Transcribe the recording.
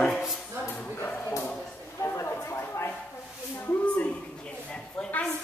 So you can get Netflix.